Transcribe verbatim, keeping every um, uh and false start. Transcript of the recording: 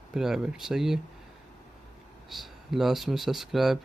Private, सही है। Last में सब्सक्राइब।